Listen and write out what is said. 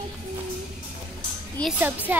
ये सबसे।